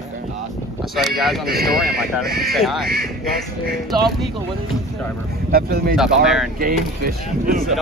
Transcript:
Awesome. I saw you guys on the story. I'm like, I didn't say hi. It's all legal. What is it? After the made Stop, I'm Aaron. Game fishing.